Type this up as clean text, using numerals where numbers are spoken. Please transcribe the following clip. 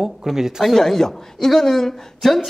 그런 게 이제 특수. 아니죠, 아니죠. 이거는 전체.